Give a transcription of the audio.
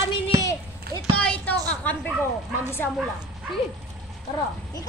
Kami ni ito, kakampi ko. Mag-isa mo lang. Sige. Tara.